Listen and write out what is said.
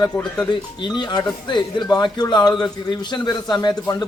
കൊടുത്തത്. ഇനി അടുത്ത് ഇതിൽ ബാക്കിയുള്ള ആളുകൾക്ക് റിവിഷൻ വരുന്ന സമയത്ത് ഫണ്ട്.